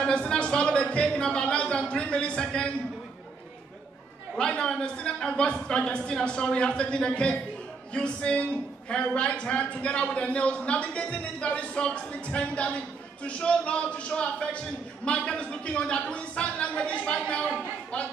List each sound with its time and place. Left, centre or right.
0.0 s speech: centre
4.4 s a woman's voice: centre